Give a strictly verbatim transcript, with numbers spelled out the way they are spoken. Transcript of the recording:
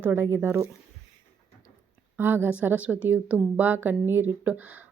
ತೊಡಗಿದರು. ಆಗ ಸರಸ್ವತಿಯು ತುಂಬಾ ಕಣ್ಣೀರಿಟ್ಟು.